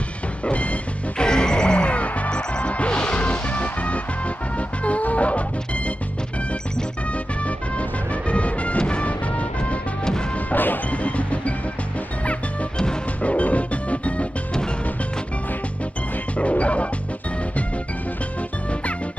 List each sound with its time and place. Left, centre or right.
0.5 s music: left
1.2 s music: centre; by 5.4 s left
7.4 s music: left
10.5 s smash: left
10.9 s music: left
13.2 s music: left
16.3 s music: left